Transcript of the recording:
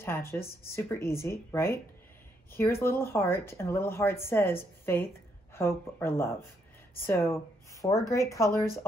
Attaches, super easy, right? Here's a little heart, and the little heart says faith, hope, or love. So four great colors.